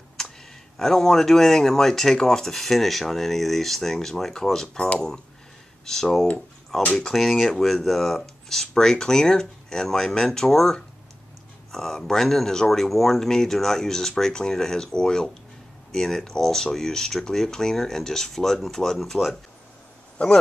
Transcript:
I don't want to do anything that might take off the finish on any of these things. It might cause a problem. So I'll be cleaning it with spray cleaner, and my mentor, Brendan, has already warned me, do not use a spray cleaner that has oil in it. Also use strictly a cleaner and just flood and flood and flood. I'm going